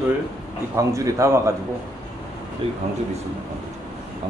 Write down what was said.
이 광주리에 담아가지고 여기 광주리 있습니다.